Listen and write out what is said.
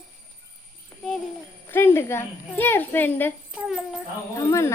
ಫ್ರೆಂಡ್ಗ? ಯಾರು ಫ್ರೆಂಡ್? ತಮ್ಮಣ್ಣ.